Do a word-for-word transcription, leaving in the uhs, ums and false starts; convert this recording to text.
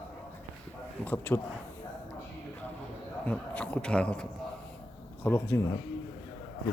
ดูครับชุด นะครับผู้ชายครับ เขาโลกที่หนึ่งครับ